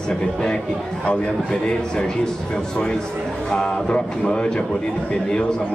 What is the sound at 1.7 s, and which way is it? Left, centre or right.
A man's voice, centre.